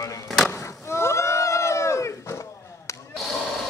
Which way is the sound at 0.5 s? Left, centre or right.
Left.